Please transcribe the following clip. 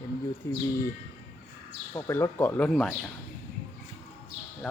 MUTV พวกเป็นรถเกาะรุ่นใหม่อะ